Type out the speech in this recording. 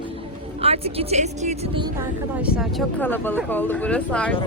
Artık İTÜ eski İTÜ değil arkadaşlar. Çok kalabalık oldu burası artık.